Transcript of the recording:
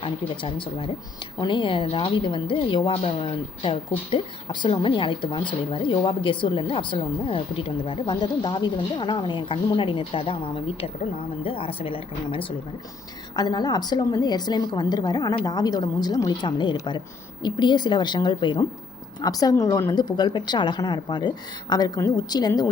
அனுப்பி வச்சாருன்னு சொல்லுவார். உடனே தாவீது வந்து யோவாபை கூப்பிட்டு அப்சலோமை நீ அழைத்து வான்னு சொல்லிடுவார். யோவாபு கெசூர்லேருந்து அப்சலோமை கூட்டிகிட்டு வந்துடுவார். வந்ததும் தாவீது வந்து ஆனால் அவனை என் கண்ணு முன்னாடி நிறுத்தாத, அவன் அவன் வீட்டில் இருக்கட்டும், நான் வந்து அரசவையில் இருக்கிறங்கிற மாதிரி சொல்லிடுவார். அதனால அப்சலோம் வந்து எருசலேமுக்கு வந்துடுவார். ஆனால் தாவீதோட மூஞ்சில் முழிக்காமலே இருப்பார். இப்படியே சில வருஷங்கள் போயிடும். அப்சலோம் வந்து புகழ்பெற்ற அழகனாக இருப்பார். அவருக்கு வந்து உச்சிலேருந்து